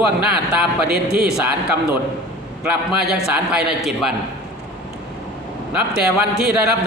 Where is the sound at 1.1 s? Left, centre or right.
Right.